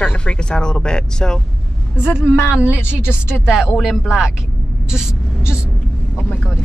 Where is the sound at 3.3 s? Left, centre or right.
Centre.